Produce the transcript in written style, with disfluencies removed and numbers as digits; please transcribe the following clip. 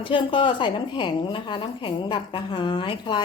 เชื่อมก็ใส่น้ำแข็งนะคะ น้ำแข็งดับกระหายคลาย